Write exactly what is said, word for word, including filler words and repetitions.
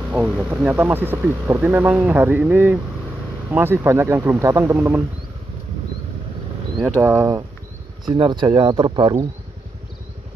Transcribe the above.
Oh ya, ternyata masih sepi. Berarti memang hari ini masih banyak yang belum datang teman-teman. Ini ada Sinar Jaya terbaru.